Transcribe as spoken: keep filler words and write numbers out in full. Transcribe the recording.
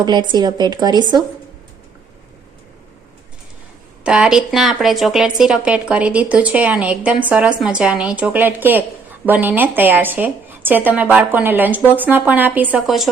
Chocolate syrup add કરીશું. તો આ રીતના આપણે chocolate syrup add કરી દીધું છે અને એકદમ સરસ મજાની ચોકલેટ કેક બનીને તૈયાર છે, જે તમે બાળકોને લંચ બોક્સમાં પણ આપી શકો છો.